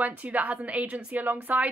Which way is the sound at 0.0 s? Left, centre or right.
Right.